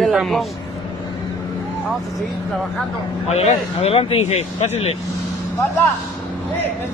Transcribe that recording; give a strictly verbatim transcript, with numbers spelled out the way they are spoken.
Estamos. Vamos a seguir trabajando. Adelante, adelante, Inge, pásele. ¡Banda!